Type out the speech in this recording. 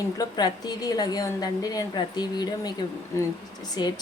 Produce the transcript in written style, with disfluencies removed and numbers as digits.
ఇంట్లో ప్రతిదీ ఇలాగే ఉందండి. నేను ప్రతి వీడియో మీకు షేర్.